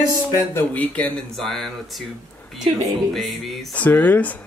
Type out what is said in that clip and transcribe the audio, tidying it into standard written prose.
Just spent the weekend in Zion with two beautiful babies. Serious?